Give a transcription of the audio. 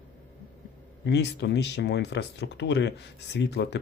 Місто, нищимо інфраструктури, світло, тепло.